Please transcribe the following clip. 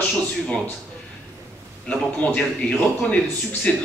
Chose suivante. La Banque mondiale, il reconnaît le succès de